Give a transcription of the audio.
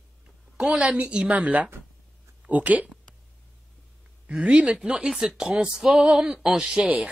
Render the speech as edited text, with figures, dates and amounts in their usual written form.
Quand on l'a mis imam là, ok, lui maintenant, il se transforme en chair.